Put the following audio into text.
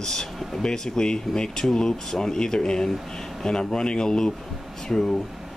Basically make two loops on either end, and I'm running a loop through.